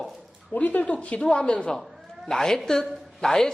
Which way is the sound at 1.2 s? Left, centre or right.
Centre.